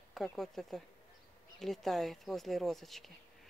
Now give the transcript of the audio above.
Как вот это летает возле розочки.